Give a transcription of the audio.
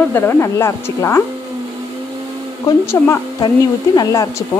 ஒரு தடவை நல்லா அரைச்சிக்கலாம். கொஞ்சமாக தண்ணி ஊற்றி நல்லா அரைச்சிப்போம்.